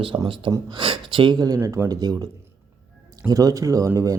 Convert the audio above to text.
సమస్తం చేయగలిగినటువంటి దేవుడు. ఈ రోజుల్లో నువ్వే.